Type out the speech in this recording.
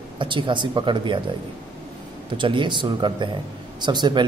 अच्छी खासी पकड़ भी आ जाएगी। तो चलिए शुरू करते हैं। सबसे पहले।